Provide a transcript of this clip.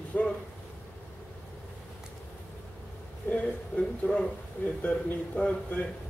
Izvor e într-o eternitate.